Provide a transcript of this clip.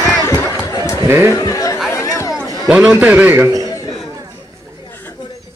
Eh? Bono ntebe iga.